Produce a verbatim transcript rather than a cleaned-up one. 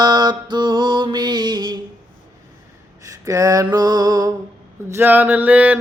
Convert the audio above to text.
তুমি কেন জানলে।